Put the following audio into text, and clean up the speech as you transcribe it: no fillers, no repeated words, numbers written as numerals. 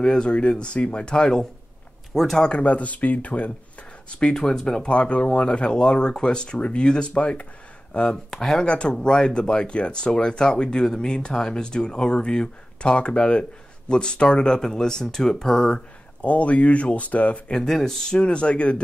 It is, or you didn't see my title, we're talking about the Speed Twin. Speed Twin's been a popular one. I've had a lot of requests to review this bike. I haven't got to ride the bike yet, so what I thought we'd do in the meantime is do an overview, talk about it, let's start it up and listen to it purr, all the usual stuff, and then as soon as I get a